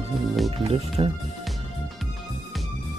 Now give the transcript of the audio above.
Load lifter.